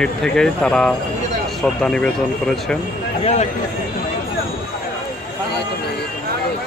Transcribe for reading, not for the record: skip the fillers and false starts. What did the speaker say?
থেকেই তারা শ্রদ্ধা নিবেদন করেছেন।